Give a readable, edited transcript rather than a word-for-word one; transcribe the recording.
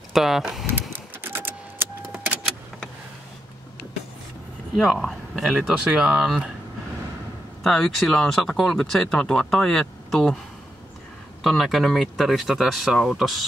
Tää. Joo, eli tosiaan tää yksilö on 137 000 ajettu. Ton näköinen mittarista tässä autossa.